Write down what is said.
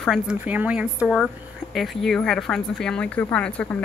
Friends and family in store. If you had a friends and family coupon, it took them